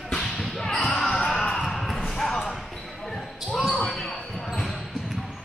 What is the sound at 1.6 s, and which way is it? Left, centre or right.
Basketball bounce, centre.